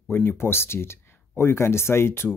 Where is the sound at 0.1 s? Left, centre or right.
Left.